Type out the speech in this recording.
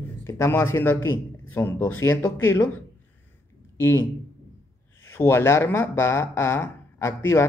¿Qué estamos haciendo aquí? Son 200 kilos y su alarma va a activar.